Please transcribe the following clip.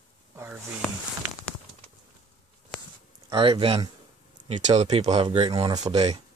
RV. All right, Vin. You tell the people have a great and wonderful day.